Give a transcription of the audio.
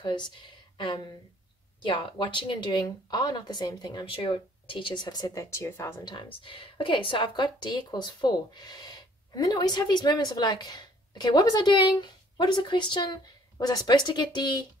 Because, yeah, watching and doing are not the same thing. I'm sure your teachers have said that to you 1,000 times. Okay, so I've got d equals 4. And then I always have these moments of like, okay, what was I doing? What was the question? Was I supposed to get D?